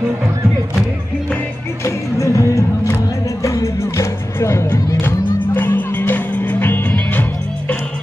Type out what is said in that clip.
ये देखने की चीज है हमारा दिलरुबा।